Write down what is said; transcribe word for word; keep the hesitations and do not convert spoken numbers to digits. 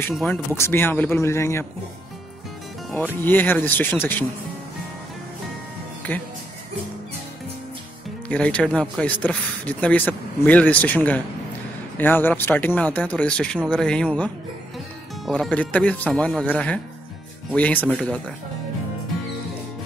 Point, books भी यहाँ available मिल जाएंगे आपको। और ये है registration section. Okay, ये राइट साइड में आपका इस तरफ जितना भी ये सब मेल रजिस्ट्रेशन का है। यहाँ अगर आप स्टार्टिंग में आते हैं तो रजिस्ट्रेशन वगैरह यहीं होगा और आपका जितना भी सामान वगैरह है वो यहीं समेट हो जाता है।